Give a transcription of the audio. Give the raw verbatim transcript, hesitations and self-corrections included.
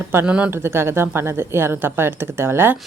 பண்ணணுன்றதுக்காக தான் பண்ணது, யாரும் தப்பாக எடுத்துக்க தேவையில்ல.